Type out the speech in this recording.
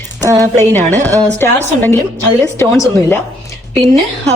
Plain ആണ്. Stars ഉണ്ടെങ്കിലും അതിൽ സ്റ്റോൺസ് ഒന്നുമില്ല. പിന്നെ